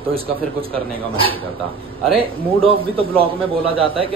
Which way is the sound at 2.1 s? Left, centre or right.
Right.